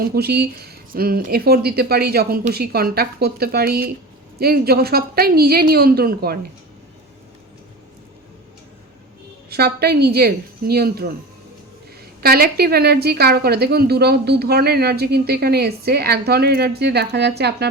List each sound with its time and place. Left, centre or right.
0.0 s a woman's voice: right
9.5 s a woman's voice: right
12.2 s a woman's voice: right